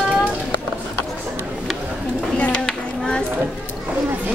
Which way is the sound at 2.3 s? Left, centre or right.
Left.